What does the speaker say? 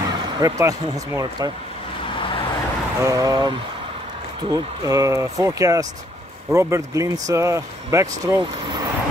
Reptile, small reptile. To forecast Robert Glință backstroke.